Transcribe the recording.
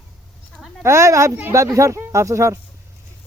এই ভাবি সর, আফসা সর।